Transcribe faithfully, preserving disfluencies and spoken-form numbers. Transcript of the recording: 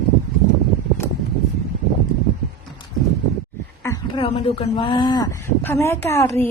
อ่ะเรามาดูกันว่า พระแม่การี